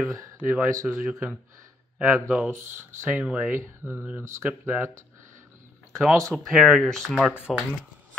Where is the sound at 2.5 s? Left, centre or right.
Right.